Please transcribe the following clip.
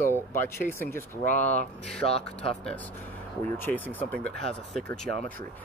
So by chasing just raw shock toughness, where you're chasing something that has a thicker geometry,